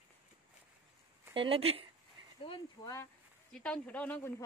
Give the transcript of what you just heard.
Twb nchuav, tsis tau nchuav rau no kuv nchuav.